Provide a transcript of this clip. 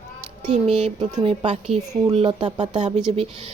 থিমে প্রথমে পাখি, ফুল, লতা পাতা, হাবিজাবি।